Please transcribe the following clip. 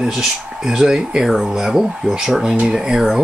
Is a arrow level. You'll certainly need an arrow.